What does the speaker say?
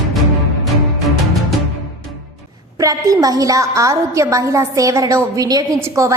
ప్రతి మహిళ ఆరోగ్య మహిళా సేవలను వినియోగించుకోవాలి.